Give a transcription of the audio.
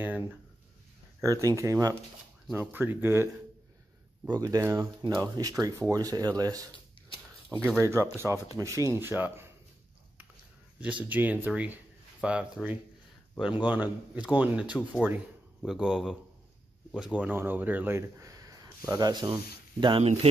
And everything came up, you know, pretty good. Broke it down, you know, it's straightforward. It's a LS. I'm getting ready to drop this off at the machine shop. Just a Gen 3, 5.3, but it's going into 240. We'll go over what's going on over there later. But I got some diamond.